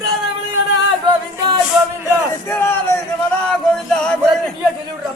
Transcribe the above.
Govinda Govinda. Govinda. சொல்லி விடுறா.